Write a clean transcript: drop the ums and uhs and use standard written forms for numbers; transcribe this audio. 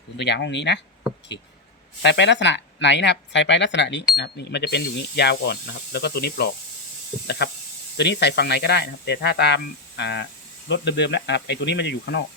ศูนย์ตัวยางห้องนี้นะโอเค ใส่ไปลักษณะไหนนะครับ ใส่ไปลักษณะนี้นะครับนี่มันจะเป็นอยู่นี้ยาวก่อนนะครับ แล้วก็ตัวนี้ปลอก นะครับ ตัวนี้ใส่ฝั่งไหนก็ได้นะครับ แต่ถ้าตาม รถเดิมๆแล้วนะครับไอ้ตัวนี้มันจะอยู่ข้างนอก